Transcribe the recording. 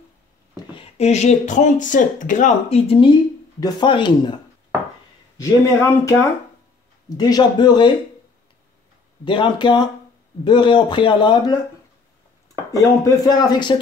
Et j'ai 37 grammes et demi de farine. J'ai mes ramequins déjà beurrés, des ramequins beurrés au préalable. Et on peut faire avec cette